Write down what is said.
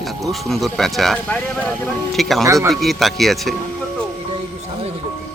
এত সুন্দর পেঁচা, ঠিক আমাদের দিকেই তাকিয়ে আছে।